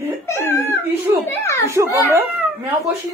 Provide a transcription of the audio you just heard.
ایشوب، ایشوب، امرو. میاو باشی.